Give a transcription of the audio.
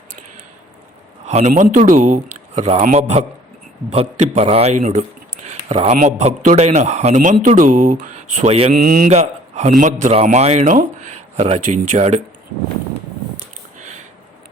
హనుమంతుడు భక్తి పరాయణుడు. రామభక్తుడైన హనుమంతుడు స్వయంగా హనుమద్ రామాయణం రచించాడు.